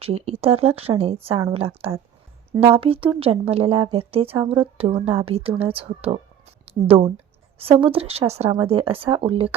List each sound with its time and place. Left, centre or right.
0.0 s a woman's voice: right